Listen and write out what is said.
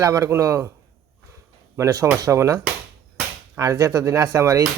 আমার কোনো মানে সমস্যা হবে না। আর যতদিন আছে আমার এই।